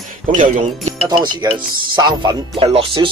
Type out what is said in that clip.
咁就用1湯匙嘅生粉，落少。